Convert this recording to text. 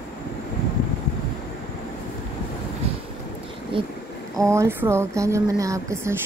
ये all frock हैं जो मैंने आपके साथ।